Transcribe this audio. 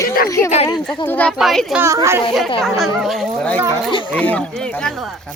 हे बघा, यांचा तुझा पायचा. तयार नाही. बरं ऐका. ए,